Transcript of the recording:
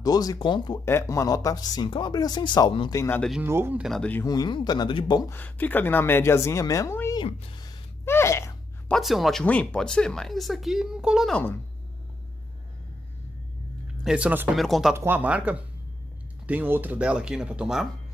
12 conto é uma nota 5. É uma breja sem sal. Não tem nada de novo, não tem nada de ruim, não tem nada de bom. Fica ali na médiazinha mesmo e... É, pode ser um lote ruim? Pode ser, mas isso aqui não colou não, mano. Esse é o nosso primeiro contato com a marca. Tem outra dela aqui, né, pra tomar.